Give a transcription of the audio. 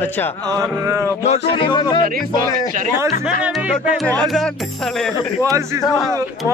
اچھا۔ اور